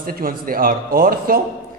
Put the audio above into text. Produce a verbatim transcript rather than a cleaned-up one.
Substituents, they are ortho.